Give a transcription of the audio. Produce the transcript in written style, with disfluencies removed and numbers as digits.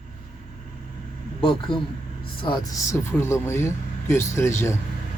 Bakım saati sıfırlamayı göstereceğim.